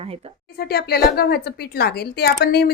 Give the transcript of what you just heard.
आहेत. त्यासाठी आपल्याला गव्हाचं पीठ लागेल, ते आपण नेहमी.